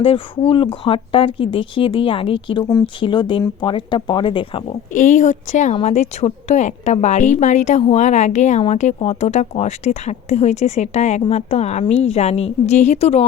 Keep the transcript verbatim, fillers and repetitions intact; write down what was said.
আমাদের ফুল ঘরটা আর কি দেখিয়ে দিই আগে কীরকম ছিল, দেন পরেরটা পরে দেখাবো। এই হচ্ছে আমাদের ছোট্ট একটা বাড়ি। এই বাড়িটা হওয়ার আগে আমাকে কতটা কষ্টে থাকতে হয়েছে সেটা একমাত্র আমিই জানি। যেহেতু।